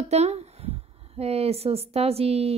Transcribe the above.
Е с тази